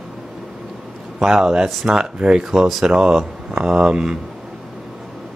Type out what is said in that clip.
Wow, that's not very close at all.